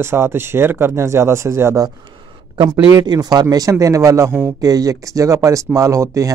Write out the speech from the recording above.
साथ शेयर कर दें ज़्यादा से ज़्यादा। कंप्लीट इन्फॉर्मेशन देने वाला हूँ कि ये किस जगह पर इस्तेमाल होती हैं।